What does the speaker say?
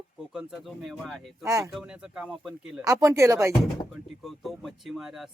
कोकणचा जो मेवा आहे तो टिकवण्याचं काम आपण केलं आपण केलं पाहिजे. तर आपण कोकण टिकवतो, मच्छीमार.